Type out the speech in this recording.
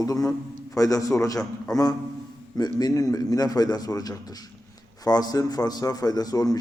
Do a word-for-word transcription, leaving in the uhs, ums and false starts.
Oldu mu faydası olacak. Ama müminin mümine faydası olacaktır. Fasığın fasığa faydası olmayacak.